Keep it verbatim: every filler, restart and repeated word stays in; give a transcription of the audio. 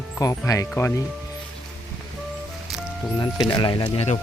กอไผ่กอนี้ ตรงนั้นเป็นอะไรแล้วเนี่ย